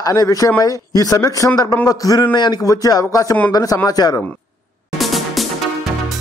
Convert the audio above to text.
అనే విషయమై ఈ సమీక్ష సందర్భంగా తుది నిర్ణయానికి వచ్చే అవకాశం ఉందని సమాచారం.